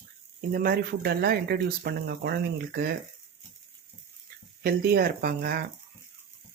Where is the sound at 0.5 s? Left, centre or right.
Right.